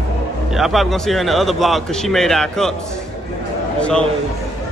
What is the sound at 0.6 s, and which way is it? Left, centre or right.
Speech, centre.